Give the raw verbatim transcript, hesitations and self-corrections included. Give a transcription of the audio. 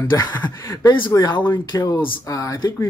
And uh, basically, Halloween Kills, uh, I think we